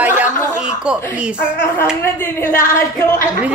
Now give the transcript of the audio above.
Kaya mo, Iko, please. Ang anghang na dinilaan ko.